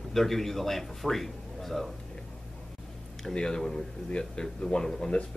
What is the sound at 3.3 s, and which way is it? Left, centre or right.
Speech, centre.